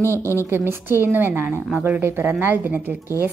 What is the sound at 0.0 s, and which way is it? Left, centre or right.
Speech, left.